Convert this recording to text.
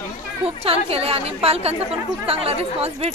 खूप छान केले आणि पालकांचा पण खूप चांगला रिस्पॉन्स भेट.